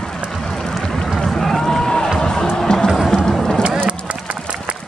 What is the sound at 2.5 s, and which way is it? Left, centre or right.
Music, centre.